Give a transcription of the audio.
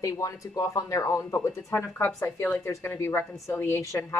They wanted to go off on their own. But with the Ten of Cups, I feel like there's going to be reconciliation.